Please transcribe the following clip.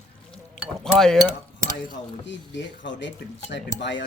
ผักไผ่อะ ผักไผ่เขาตี้เด็ด เขาเด็ดเป๋น ใส่เป๋นใบเอ